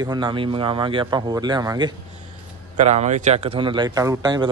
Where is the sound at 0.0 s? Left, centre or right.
Centre.